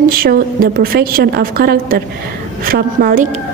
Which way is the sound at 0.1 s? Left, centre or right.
Right.